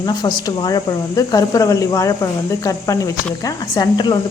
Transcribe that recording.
First வாழைப்பழம் வந்து கற்பூரவள்ளி வாழைப்பழம் வந்து கட் பண்ணி வச்சுருக்கேன். சென்டரில் வந்து.